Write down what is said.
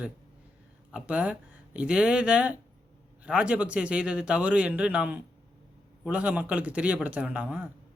அப்போ இதே இதை ராஜபக்சே செய்தது தவறு என்று நாம் உலக மக்களுக்கு தெரியப்படுத்த வேண்டாமா?